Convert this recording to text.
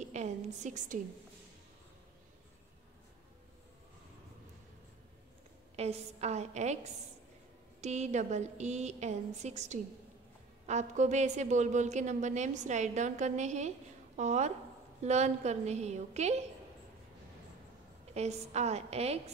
N 16, SIXTEEN 16। आपको भी ऐसे बोल बोल के number names write down करने हैं और लर्न करने हैं। Okay, SIX।